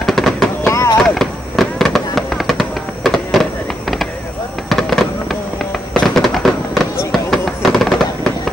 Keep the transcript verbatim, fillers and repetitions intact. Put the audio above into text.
Cha ơi.